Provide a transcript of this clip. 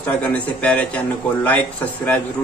Start करने से पहले चैनल को लाइक सब्सक्राइब जरूर।